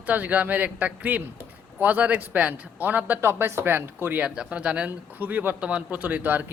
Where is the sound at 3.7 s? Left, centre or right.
Right.